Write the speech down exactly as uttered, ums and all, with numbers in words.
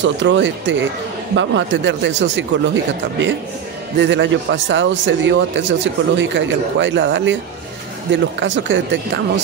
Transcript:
Nosotros este, vamos a tener atención psicológica también. Desde el año pasado se dio atención psicológica en el C U A y la Dalia. De los casos que detectamos,